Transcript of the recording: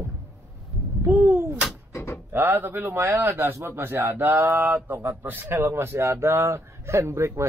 Ya, tapi lumayan lah, dashboard masih ada, tongkat perseleng masih ada, handbrake masih.